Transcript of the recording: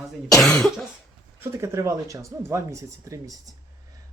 Магазині тривалий час. Що таке тривалий час? Ну, 2 місяці, 3 місяці.